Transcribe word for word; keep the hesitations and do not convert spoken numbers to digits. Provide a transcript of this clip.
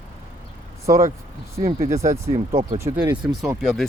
сорок сім п'ятдесят сім, тобто чотири тисячі сімсот п'ятдесят.